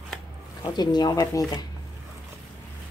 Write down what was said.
เขาจะเหนียวแบบนี้จ้ะ